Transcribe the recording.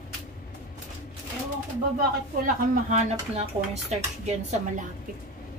Ewan ko ba bakit wala kang mahanap na cornstarch dyan sa malapit.